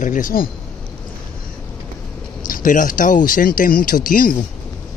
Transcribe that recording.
Regresó. Pero ha estado ausente mucho tiempo.